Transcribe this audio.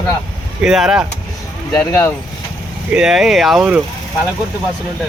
ఇదారా? జరగావు. ఇదే ఆ ఊరు. పాలకుర్తి బస్సులు ఉంటాయి.